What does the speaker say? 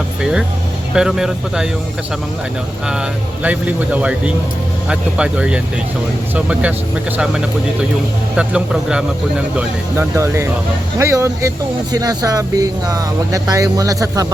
Fair. Pero meron po tayong kasamang livelihood awarding at TUPAD orientation. So magkasama na po dito yung tatlong programa po ng DOLE. Don Dole. Oo. Ngayon, itong sinasabing wag na tayo muna sa trabaho.